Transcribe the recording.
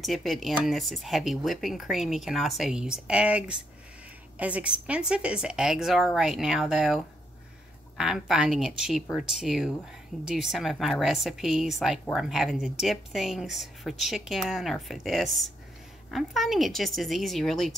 Dip it in. This is heavy whipping cream. You can also use eggs. As expensive as eggs are right now, though, I'm finding it cheaper to do some of my recipes, like where I'm having to dip things for chicken or for this. I'm finding it just as easy, really,